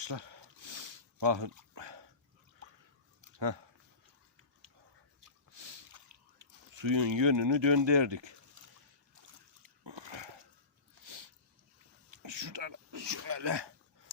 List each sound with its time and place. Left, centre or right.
0.0 s snort: right
1.7 s dog: right
3.3 s speech: right
6.4 s speech: right
9.8 s dog: right
12.1 s a sound: right